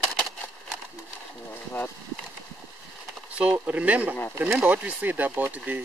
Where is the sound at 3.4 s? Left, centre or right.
Centre.